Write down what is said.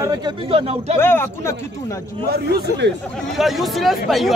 Rekebishwa na utaki. Wewe hakuna kitu unajua. You are useless. You are useless by your